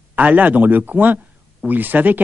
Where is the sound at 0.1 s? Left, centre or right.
Right.